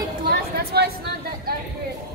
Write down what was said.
Glass, that's why it's not that accurate.